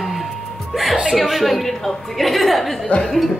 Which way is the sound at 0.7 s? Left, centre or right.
Centre.